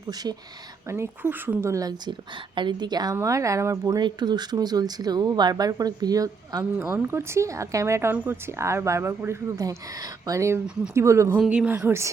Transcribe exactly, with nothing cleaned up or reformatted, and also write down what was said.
বসে মানে খুব সুন্দর লাগছিল। আর এদিকে আমার আর আমার বোনের একটু দুষ্টুমি চলছিল, ও বারবার করে ভিডিও আমি অন করছি আর ক্যামেরাটা অন করছি, আর বারবার করে শুধু মানে কী বলবো ভঙ্গিমা করছি।